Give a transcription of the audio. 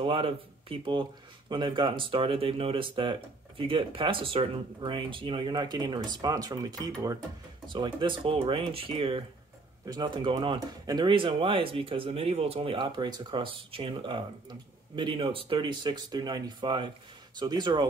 A lot of people, when they've gotten started, they've noticed that if you get past a certain range, you know, you're not getting a response from the keyboard. So like this whole range here, there's nothing going on. And the reason why is because the MidiVolts only operates across channel MIDI notes 36 through 95. So these are all